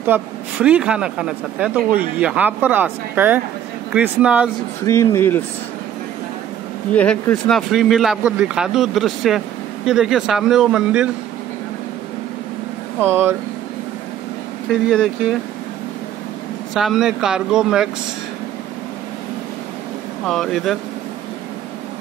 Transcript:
तो आप फ्री खाना खाना चाहते हैं तो वो यहाँ पर आ सकता है, कृष्णाज फ्री मील्स। ये है कृष्णा फ्री मील, आपको दिखा दूँ दृश्य। ये देखिए सामने वो मंदिर, और फिर ये देखिए सामने कार्गो मैक्स, और इधर।